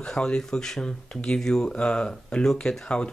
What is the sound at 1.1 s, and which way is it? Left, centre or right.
Speech, left.